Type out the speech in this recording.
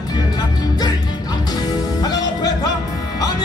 Tierra. Grita. A la.